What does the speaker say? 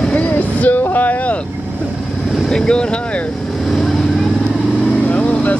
We are so high up and going higher. I won't mess